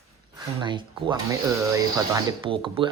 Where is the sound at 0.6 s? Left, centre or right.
Centre.